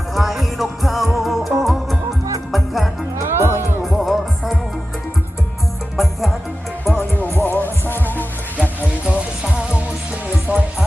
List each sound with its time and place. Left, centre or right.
0.1 s music: centre
3.3 s music: right
3.8 s music: centre
6.0 s music: centre
6.9 s music: left
9.0 s music: centre